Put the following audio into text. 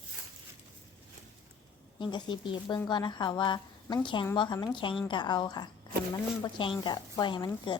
หญิงก็สิบีบเบิ่งก่อนนะคะว่ามันแข็งบ่ค่ะมันแข็งหญิงก็เอาค่ะคันมันบ่แข็งหญิงก็ปล่อยให้มันเกิด